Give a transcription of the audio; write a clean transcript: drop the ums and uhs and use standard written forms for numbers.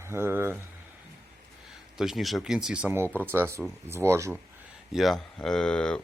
Точніше, в кінці самого процесу зважу я.